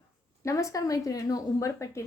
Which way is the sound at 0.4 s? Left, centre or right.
Left.